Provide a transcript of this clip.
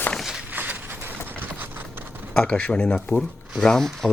Akashvani Nagpur. Ram.